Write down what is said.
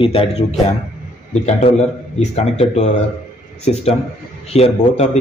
ESP32CAM. The controller is connected to our system. Here both of the